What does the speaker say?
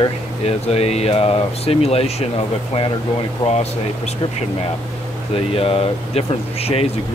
Is a simulation of a planter going across a prescription map. The different shades of